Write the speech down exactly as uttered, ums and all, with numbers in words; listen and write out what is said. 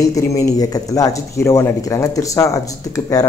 திருமேனி இயக்கத்தில் அஜித் ஹீரோவாக நடிக்கிறாங்க. த்ரிஷா அஜித்துக்கு பேரா.